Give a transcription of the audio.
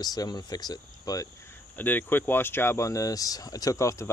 I'm gonna fix it, but I did a quick wash job on this. I took off the